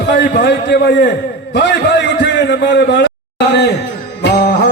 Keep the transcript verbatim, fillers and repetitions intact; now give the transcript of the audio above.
ભાઈ ભાઈ કહેવાય, ભાઈ ભાઈ ઉઠીને મારે બાળાને.